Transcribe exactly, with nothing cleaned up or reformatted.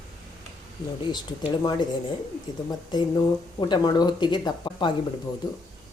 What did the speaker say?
ನೋಡಿ, ಇಷ್ಟು ತೆಳು ಮಾಡಿದ್ದೇನೆ. ಇದು ಮತ್ತೆ ಇನ್ನು ಊಟ ಮಾಡುವ ಹೊತ್ತಿಗೆ ದಪ್ಪಾಗಿ ಬಿಡ್ಬೋದು.